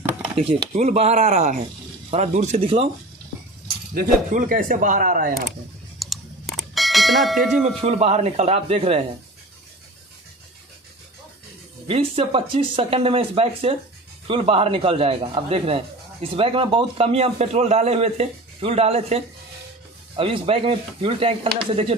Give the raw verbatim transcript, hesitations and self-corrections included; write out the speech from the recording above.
देखिए फ्यूल बाहर आ रहा है, थोड़ा दूर से दिखलाऊं। देखिए फ्यूल कैसे बाहर आ रहा है, यहाँ पे कितना तेजी में फ्यूल बाहर निकल रहा है, आप देख रहे हैं। बीस से पच्चीस सेकंड में इस बाइक से फ्यूल बाहर निकल जाएगा। आप देख रहे हैं इस बाइक में बहुत कम ही हम पेट्रोल डाले हुए थे, फ्यूल डाले थे। अभी इस बाइक में फ्यूल टैंक के अंदर से देखिए।